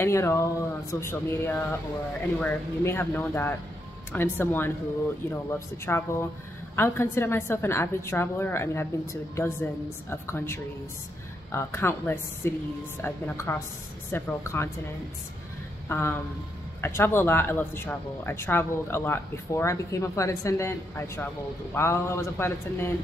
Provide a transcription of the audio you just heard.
Any at all on social media or anywhere, you may have known that I'm someone who, you know, loves to travel. I would consider myself an avid traveler. I mean, I've been to dozens of countries, countless cities. I've been across several continents. I travel a lot. I love to travel. I traveled a lot before I became a flight attendant. I traveled while I was a flight attendant.